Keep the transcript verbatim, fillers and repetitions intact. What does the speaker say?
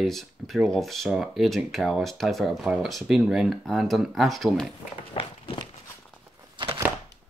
Imperial Officer, Agent Kallus, TIE Fighter Pilot, Sabine Wren, and an Astromech.